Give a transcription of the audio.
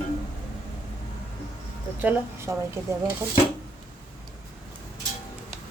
তো চলো সবাইকে দেবো এখন।